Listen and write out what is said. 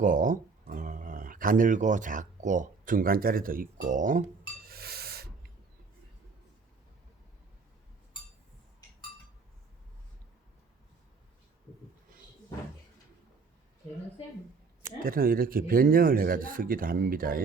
가늘고 작고 중간짜리도 있고. 때로는 이렇게 변형을 해가지고 쓰기도 합니다.